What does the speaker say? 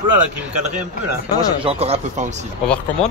Plat là qui me calerait un peu là. Moi j'ai encore un peu faim aussi. On va recommander.